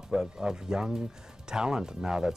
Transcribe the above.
Of young talent now that's